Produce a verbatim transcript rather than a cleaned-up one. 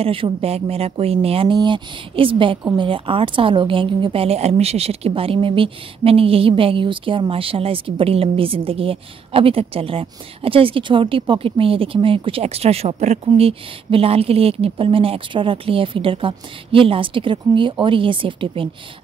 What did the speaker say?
Parachute bag मेरा कोई नया नहीं है, इस बैग को मेरे आठ साल हो गए हैं, क्योंकि पहले अर्मी शशर की बारी में भी मैंने यही बैग यूज़ किया और माशाल्लाह इसकी बड़ी लंबी ज़िंदगी है, अभी तक चल रहा है। अच्छा, इसकी छोटी पॉकेट में ये देखिए मैं कुछ एक्स्ट्रा शॉपर रखूँगी। बिलाल के लिए एक निप्पल मैंने एक्स्ट्रा रख लिया है फीडर का, ये लास्टिक रखूँगी और ये सेफ्टी पिन।